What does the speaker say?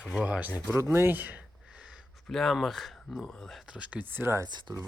Багажник брудний, в плямах, ну, але трошки відстирається тут.